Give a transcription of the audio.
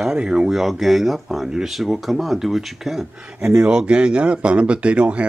Out of here, and we all gang up on you. They said, well, come on, do what you can. And they all gang up on him, but they don't have.